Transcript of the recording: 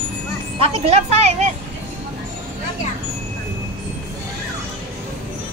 Tapi gelap saya, wit. Gelap ya?